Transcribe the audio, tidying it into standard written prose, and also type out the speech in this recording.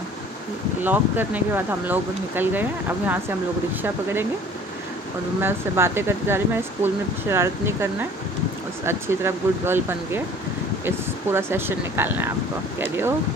Lock करने के बाद हम लोग निकल गए हैं। अब यहाँ से हम लोग रिक्शा पकड़ेंगे और मैं उससे बातें करती जा रही हूँ। मैं स्कूल में शरारत नहीं करना है, उस अच्छी तरह गुड गर्ल बन के इस पूरा सेशन निकालना है आपको। कह रही हो।